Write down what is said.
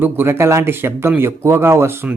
గురక లాంటి శబ్దం ఎక్కువగా వస్తుంది.